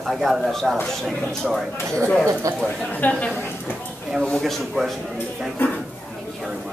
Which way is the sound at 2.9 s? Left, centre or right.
Left.